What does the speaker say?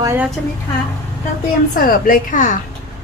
อยแล้วใช่ไหมคะ เราเตรียมเสิร์ฟเลยค่ะ